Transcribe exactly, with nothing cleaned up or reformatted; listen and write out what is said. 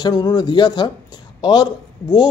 उन्होंने दिया था और वो।